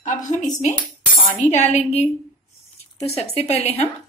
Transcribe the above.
अब हम इसमें पानी डालेंगे। तो सबसे पहले हम